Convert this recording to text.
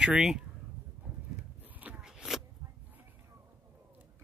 Tree.